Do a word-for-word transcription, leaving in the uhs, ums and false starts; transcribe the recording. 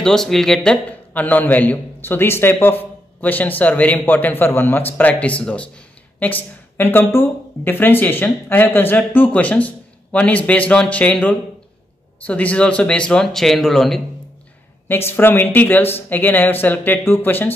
Those will get that unknown value. So these type of questions are very important for one marks. Practice those. Next, when come to differentiation, I have considered two questions. One is based on chain rule. So this is also based on chain rule only. Next, from integrals, again I have selected two questions.